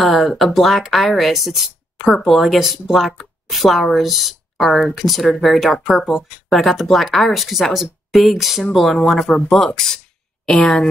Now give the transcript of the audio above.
A black iris. It's purple. I guess black flowers are considered very dark purple, but I got the black iris because that was a big symbol in one of her books. And